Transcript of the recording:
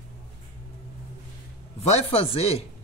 Vai fazer.